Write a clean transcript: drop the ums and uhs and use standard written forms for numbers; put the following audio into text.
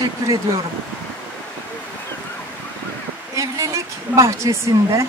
Teşekkür ediyorum. Evlilik bahçesinde.